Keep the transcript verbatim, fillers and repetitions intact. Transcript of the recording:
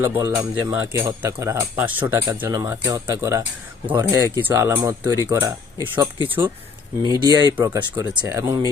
বললাম যে মাকে হত্যা করা, পাঁচশো টাকার জন্য মাকে হত্যা করা, ঘরে কিছু আলামত তৈরি করা, এসব কিছু মিডিয়ায় প্রকাশ করেছে এবং।